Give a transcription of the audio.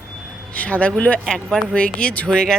সাদাগুলো একবার হয়ে গিয়ে ঝরে গেছে।